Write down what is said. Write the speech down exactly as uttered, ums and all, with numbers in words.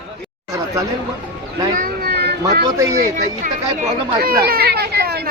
चालेल मग नाही, महत्वाचं हे का इथं काय प्रॉब्लेम असला.